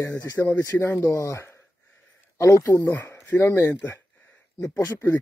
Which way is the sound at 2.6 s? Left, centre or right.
Left.